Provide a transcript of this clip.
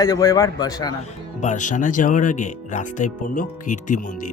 যাবো এবার বারসানা। বারসানা যাওয়ার আগে রাস্তায় পড়ল কীর্তি মন্দির।